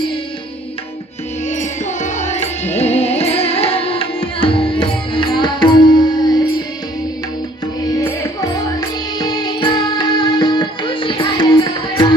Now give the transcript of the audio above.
तुझी.